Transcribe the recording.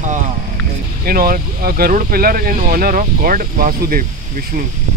In Garud pillar in honor of God Vasudev Vishnu.